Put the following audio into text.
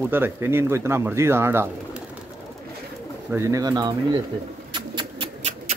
कबूतर रखते नहीं, इनको इतना मर्जी दाना डाल दो, रजने का नाम ही नहीं लेते।